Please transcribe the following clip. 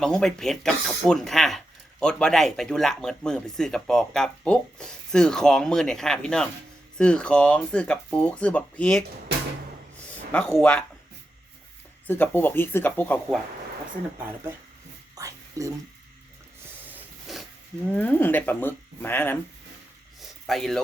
บักหุ่งเผ็ดๆ กับข้าวปุ้นค่ะ อดบ่ได้ ไปธุระเหมิดมื้อ ไปซื้อกระปอกกระปุก ซื้อของมื้อเนี่ยค่ะพี่น้อง ซื้อของ ซื้อกระปุก ซื้อบักพริก มาขั่ว ซื้อกระปุกบักพริก ซื้อกระปุกข้าวคั่ว เอาใส่น้ำปลาแล้วไป โอ๊ย ลืม ได้ปลาหมึกมานำ ปลาอีโล